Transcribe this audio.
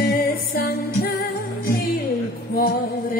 Santa il cuore.